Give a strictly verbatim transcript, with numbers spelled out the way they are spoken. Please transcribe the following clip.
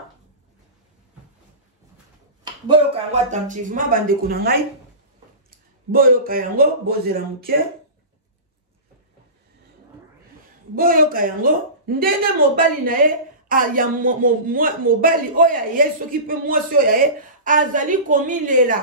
Boyoka yango attentivement, bandeko na ngai, boyoka yango, bozela moke, boyoka yango ndenge mobali na ye ya mobali oyo aye, soki mpe mwasi oyo aye azali komilela.